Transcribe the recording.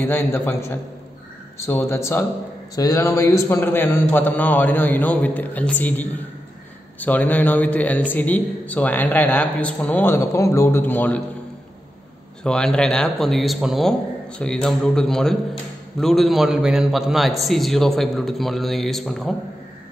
இதுதான் இந்த function. So that's all. So இதில் நம்ம யூஸ் பண்ணுறது என்னென்னு பார்த்தோம்னா Arduino Uno with LCD. So Arduino Uno with LCD. So Android app use பண்ணுவோம். அதுக்கப்புறம் Bluetooth model. So Android app வந்து யூஸ் பண்ணுவோம். ஸோ இதுதான் Bluetooth model. Bluetooth model இப்போ என்னென்னு பார்த்தோம்னா HC05 Bluetooth model வந்து யூஸ் பண்ணுறோம்.